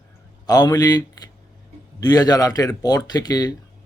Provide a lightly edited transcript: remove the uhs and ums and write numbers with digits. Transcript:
আওয়ামী লীগ 2008-এর পর থেকে।